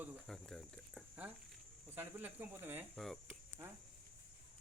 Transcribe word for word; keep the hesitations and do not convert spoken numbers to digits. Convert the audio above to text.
అంతే అంతే. ఆ? ఓ సంటి పిల్లలు ఎత్తుకొని పోతామే. ఆ. ఆ?